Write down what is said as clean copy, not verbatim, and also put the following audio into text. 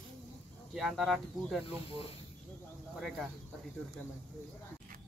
Di antara debu dan lumpur, mereka tertidur damai.